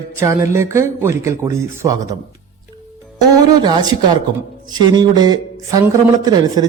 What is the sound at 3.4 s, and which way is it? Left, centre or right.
Speech, centre.